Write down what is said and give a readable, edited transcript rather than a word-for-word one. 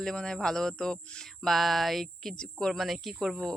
মনে হয় ভালো হতো, বা এই কি মানে কী করব।